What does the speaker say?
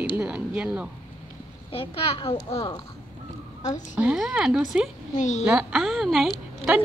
เหลือง yellow แล้วก็เอาออก เอาสี ดูสิ นี้ แล้วไหนต้น